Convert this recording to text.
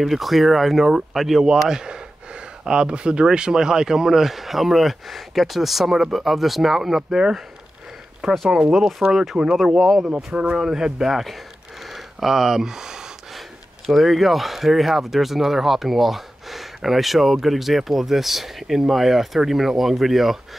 To clear, I have no idea why. But for the duration of my hike, I'm gonna get to the summit of this mountain up there, press on a little further to another wall, then I'll turn around and head back. So there you go. There you have it. There's another hopping wall. And I show a good example of this in my 30-minute long video.